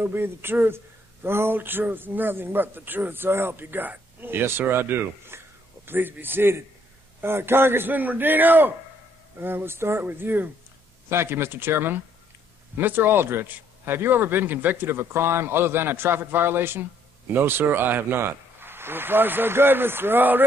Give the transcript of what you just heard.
Be the truth, the whole truth, nothing but the truth, so help you God. Yes, sir, I do. Well, please be seated. Congressman Rodino, we'll start with you. Thank you, Mr. Chairman. Mr. Aldrich, have you ever been convicted of a crime other than a traffic violation? No, sir, I have not. So far, so good, Mr. Aldrich.